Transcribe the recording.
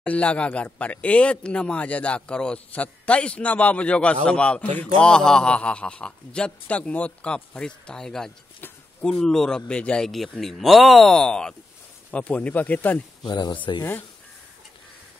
अल्लाह का घर पर एक नमाज अदा करो, 27 नमाजों का सवाब। हा हा हा हा हा। जब तक मौत का फरिश्ता आएगा, कुल्लो रब्बे जाएगी अपनी मौत। बापू हनीफा कहता नहीं। बराबर सही।